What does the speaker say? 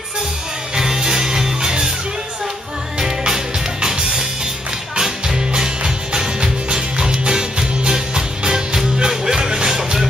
我要那个手的。